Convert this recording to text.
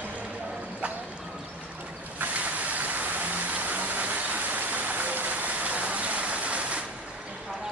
(no speech)